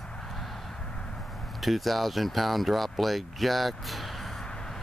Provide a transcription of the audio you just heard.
2,000 pound drop leg jack.